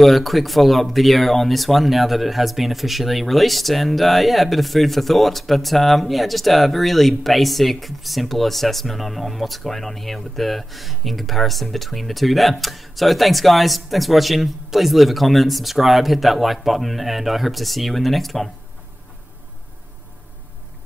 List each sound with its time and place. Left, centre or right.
0.0 s speech: centre